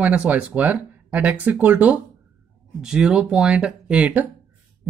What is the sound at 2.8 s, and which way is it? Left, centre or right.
Speech, centre.